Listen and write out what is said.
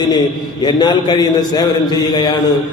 എന്നാൽ കഴിയുന്ന സേവനം ചെയ്യുകയാണ്.